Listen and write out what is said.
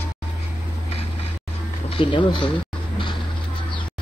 Pin đéo mà xuống.